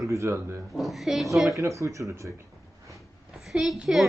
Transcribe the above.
Güzeldi. Bir Future. sonrakine Future'ı çek. Future.